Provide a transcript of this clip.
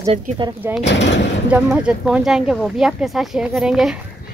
मस्जिद की तरफ जाएंगे, जब मस्जिद पहुंच जाएंगे वो भी आपके साथ शेयर करेंगे।